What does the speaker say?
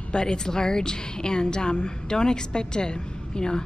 But it's large, and don't expect to, you know,